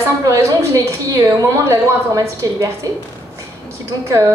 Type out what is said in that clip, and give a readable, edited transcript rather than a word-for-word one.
Simple raison que je l'ai écrit au moment de la loi informatique et liberté, qui donc